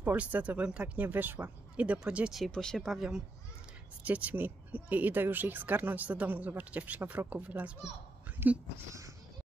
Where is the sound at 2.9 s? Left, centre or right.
Centre.